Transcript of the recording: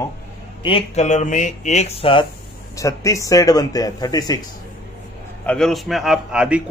एक कलर में एक साथ 36 सेट बनते हैं, 36। अगर उसमें आप आधी।